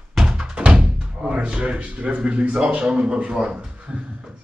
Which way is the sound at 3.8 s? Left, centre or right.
Right.